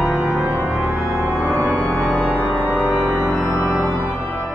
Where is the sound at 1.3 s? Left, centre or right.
Centre.